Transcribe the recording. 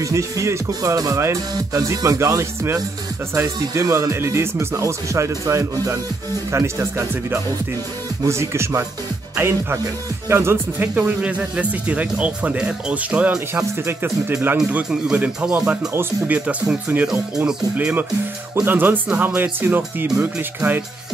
Nicht viel, ich gucke gerade mal rein, dann sieht man gar nichts mehr. Das heißt, die dimmeren LEDs müssen ausgeschaltet sein und dann kann ich das Ganze wieder auf den Musikgeschmack einpacken. Ja, ansonsten Factory Reset lässt sich direkt auch von der App aus steuern. Ich habe es direkt jetzt mit dem langen Drücken über den Power-Button ausprobiert. Das funktioniert auch ohne Probleme. Und ansonsten haben wir jetzt hier noch die Möglichkeit,